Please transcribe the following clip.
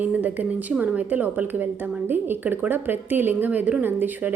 దగ్గర నుంచి మనమైతే లోపలికి వెళ్తామండి. ఇక్కడ కూడా ప్రతి లింగం ఎదురు నందీశ్వరుడు.